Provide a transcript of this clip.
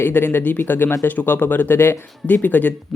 ಇದರಿಂದ ದೀಪಿಕಾಗೆ ಮತ್ತಷ್ಟು ಕೋಪ ಬರುತ್ತದೆ. ದೀಪಿಕಾ.